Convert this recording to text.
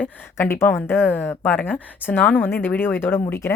கண்டிப்பாக வந்து பாருங்கள். ஸோ நானும் வந்து இந்த வீடியோ இதோட முடிக்கிறேன்.